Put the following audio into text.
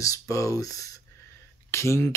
Both King.